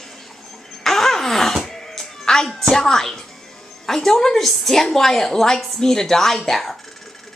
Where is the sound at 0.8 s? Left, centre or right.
Centre.